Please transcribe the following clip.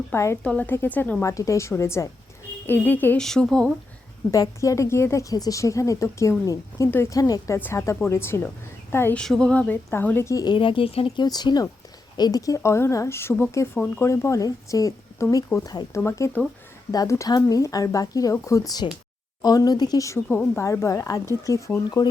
পায়ের তলা থেকে যেন মাটিটাই সরে যায়। এদিকে শুভ ব্যাকয়ার্ডে গিয়ে দেখে যে সেখানে তো কেউ নেই, কিন্তু এখানে একটা ছাতা পড়েছিল। তাই শুভ ভাবে তাহলে কি এর আগে এখানে কেউ ছিল? এদিকে অয়না শুভকে ফোন করে বলে যে তুমি কোথায়, তোমাকে তো দাদু ঠাম্মি আর বাকিরাও খুঁজছে। অন্যদিকে শুভ বারবার আদ্রিতকে ফোন করে।